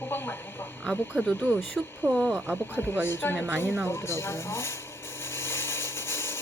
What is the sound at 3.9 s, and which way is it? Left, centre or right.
Speech, left.